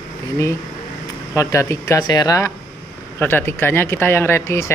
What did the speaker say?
Ini roda 3 Sera, roda 3 nya kita yang ready.